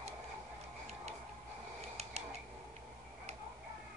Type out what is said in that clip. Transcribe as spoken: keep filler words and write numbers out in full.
(no speech)